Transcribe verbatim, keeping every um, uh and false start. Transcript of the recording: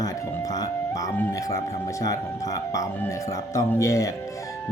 ติของพระปั๊มนะครับ ธรรมชาติของพระปั๊มนะครับ ต้องแยก